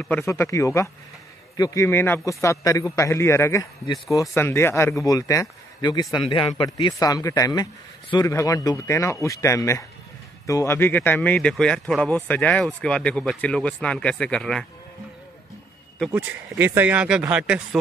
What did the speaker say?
परसों तक ही होगा, क्योंकि मेन आपको 7 तारीख को पहली अर्घ है, जिसको संध्या अर्घ बोलते हैं, जो कि संध्या में पड़ती है, शाम के टाइम में सूर्य भगवान डूबते हैं ना उस टाइम में। तो अभी के टाइम में ही देखो यार थोड़ा बहुत सजा है, उसके बाद देखो बच्चे लोग स्नान कैसे कर रहे हैं। तो कुछ ऐसा यहाँ का घाट है।